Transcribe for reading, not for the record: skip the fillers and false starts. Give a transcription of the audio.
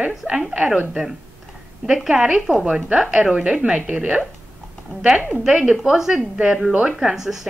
And erode them. They carry forward the eroded material. Then they deposit their load consisting